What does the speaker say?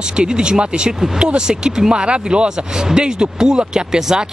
Querido Edmar Teixeira, com toda essa equipe maravilhosa, desde o Pula, que é apesar.